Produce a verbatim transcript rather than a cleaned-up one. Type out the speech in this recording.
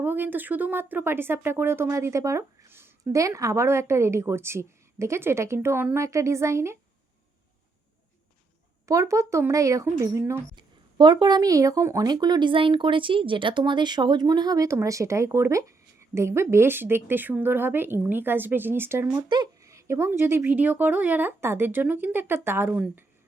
কিন্তু শুধুমাত্র পাটিসাপটা করেও তোমরা দিতে পারো। দেন আবারও একটা রেডি করছি, দেখেছো? এটা কিন্তু অন্য একটা ডিজাইনে। পরপর তোমরা এরকম বিভিন্ন পরপর আমি এরকম অনেকগুলো ডিজাইন করেছি, যেটা তোমাদের সহজ মনে হবে তোমরা সেটাই করবে। দেখবে বেশ দেখতে সুন্দর হবে, ইউনিক আসবে জিনিসটার মধ্যে। এবং যদি ভিডিও করো যারা, তাদের জন্য কিন্তু একটা দারুণ।